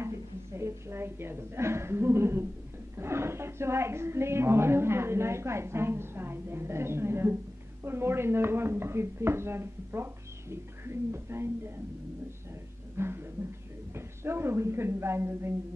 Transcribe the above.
It for six. It's like get 'em. So I explained what had happened. I was quite satisfied then. Just when I Well, Maureen, there wasn't a few pieces out of the frocks. You couldn't find them in the south of the lavatory. No, we couldn't find the things.